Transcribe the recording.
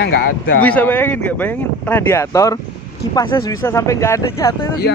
Nggak ada. Bisa bayangin nggak? Bayangin radiator kipasnya bisa sampai nggak ada jatuh itu. Iya.